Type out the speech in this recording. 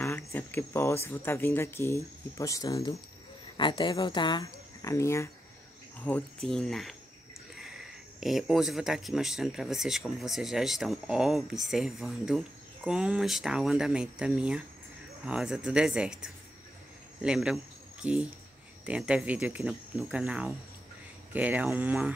Sempre que posso, vou estar vindo aqui e postando até voltar a minha rotina. Hoje eu vou estar aqui mostrando pra vocês, como vocês já estão observando, como está o andamento da minha rosa do deserto. Lembram que tem até vídeo aqui no canal, que era uma